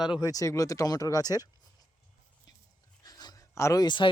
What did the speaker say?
আরও হয়েছে এগুলোতে টমেটোর গাছের। আরও এ।